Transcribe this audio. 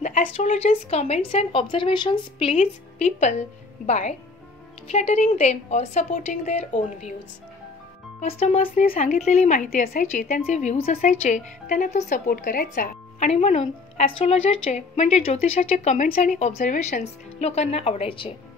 The astrologers' comments and observations please people by flattering them or supporting their own views. कस्टमर्सनी सांगितलेली माहिती असायची, त्यांचे views असायचे, त्यांना तो सपोर्ट करायचा आणि म्हणून ॲस्ट्रॉलॉजरचे म्हणजे ज्योतिषाचे कमेंट्स आणि ऑब्झर्वेशन्स लोकांना आवडायचे.